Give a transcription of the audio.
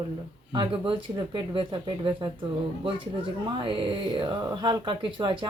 আগে বলছিল পেট ব্যথা, পেট ব্যথা, তো বলছিল যে মা হালকা কিছু আছে।